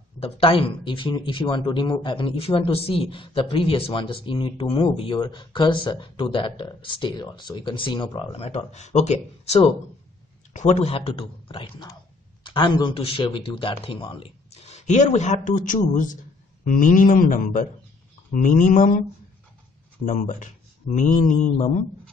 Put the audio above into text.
The time, if you want to remove, I mean if you want to see the previous one, just you need to move your cursor to that stage also. You can see, no problem at all. Okay, so what we have to do right now, I'm going to share with you that thing only. Here we have to choose minimum number, minimum number, minimum.